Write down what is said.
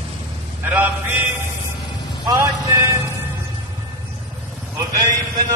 Ραφή, Μάγε, ο δε είπεν.